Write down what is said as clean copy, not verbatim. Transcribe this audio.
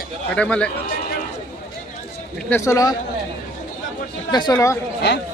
ಕಡೆಮಲೆ. ಎಷ್ಟನೇ ಸೋಲು? ಎಷ್ಟನೇ ಸೋಲು?